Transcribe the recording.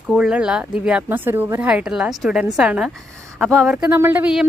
സ്കൂളിലുള്ള ദിവ്യാത്മസ്വരൂപരായിട്ടുള്ള സ്റ്റുഡൻസാണ്. അപ്പോൾ അവർക്ക് നമ്മളുടെ VM.